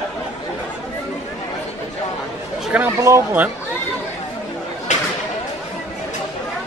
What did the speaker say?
Ze kan amper lopen, man.